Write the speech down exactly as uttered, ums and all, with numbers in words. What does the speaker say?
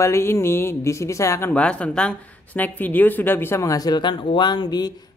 Kali ini di sini saya akan bahas tentang Snack Video sudah bisa menghasilkan uang di.